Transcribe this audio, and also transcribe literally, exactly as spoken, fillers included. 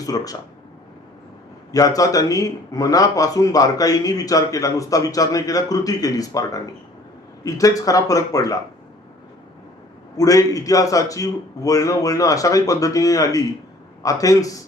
सुरक्षा याचा त्यांनी मनापासून बारकाईने विचार केला. नुसता विचार नाही केला, कृती केली स्पार्टांनी. इथेच खरा फरक पडला. पुढे इतिहासाची वळणं वळणं अशा काही पद्धतीने आली. अथेन्स.